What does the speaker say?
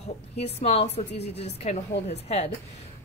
He's small, so it's easy to just kind of hold his head.